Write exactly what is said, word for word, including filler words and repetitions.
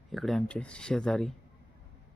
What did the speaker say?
इकडे आमचे शेजारी.